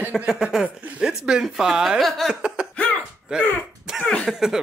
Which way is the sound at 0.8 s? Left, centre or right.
Right.